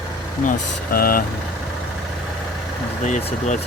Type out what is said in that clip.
У нас, здається,